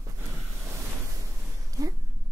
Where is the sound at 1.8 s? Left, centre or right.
Right.